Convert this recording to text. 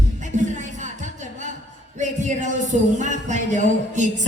ไม่เป็นไรค่ะ ถ้าเกิดว่าเวทีเราสูงมากไปเดี๋ยวอีก